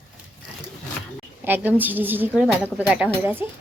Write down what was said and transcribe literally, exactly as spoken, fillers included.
একদম ঝিরিঝিরি করে বাঁধাকপি কাটা হয়ে গেছে।